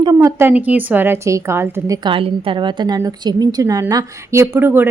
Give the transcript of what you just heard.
ఇంకా మొత్తానికి స్వర చేయి కాలుతుంది. కాలిన తర్వాత నన్ను క్షమించు నాన్న, ఎప్పుడు కూడా.